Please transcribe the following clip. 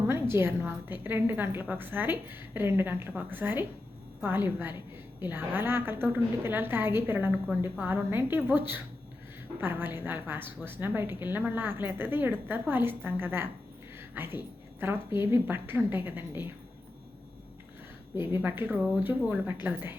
మనకి జీర్ణం అవుతాయి. 2 గంటలకు ఒకసారి, 2 గంటలకు ఒకసారి పాలు ఇవ్వాలి. ఇలాగ ఆకలితో ఉండి పిల్లలు తాగి పిల్లలు అనుకోండి, పాలు ఉన్నాయంటే ఇవ్వచ్చు, పర్వాలేదు. వాళ్ళు పాస్ పోసినా బయటికి వెళ్ళినా మళ్ళీ ఆకలి అవుతుంది, ఎడుతారు, పాలు ఇస్తాం కదా అది. తర్వాత బేబీ బట్టలు ఉంటాయి కదండి, బేబీ బట్టలు రోజు బోల్డు బట్టలు అవుతాయి.